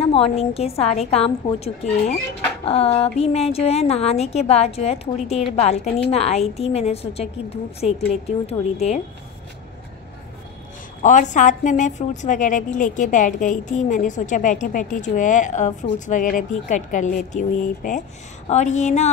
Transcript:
Morning के सारे काम हो चुके हैं। अभी मैं जो है नहाने के बाद जो है थोड़ी देर बालकनी में आई थी। मैंने सोचा कि धूप सेक लेती हूँ थोड़ी देर, और साथ में मैं फ्रूट्स वगैरह भी लेके बैठ गई थी। मैंने सोचा बैठे बैठे जो है फ्रूट्स वगैरह भी कट कर लेती हूँ यहीं पे। और ये ना।